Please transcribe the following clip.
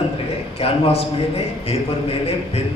ಅಂದರೆ ಕ್ಯಾನ್ವಾಸ್ ಮೇಲೆ, ಪೇಪರ್ ಮೇಲೆ, ಪೆನ್.